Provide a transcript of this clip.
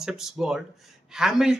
Concepts called Hamilton.